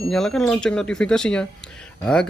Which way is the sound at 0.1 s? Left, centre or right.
Centre.